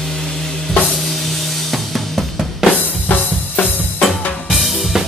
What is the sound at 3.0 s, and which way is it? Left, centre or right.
Drum kit, left.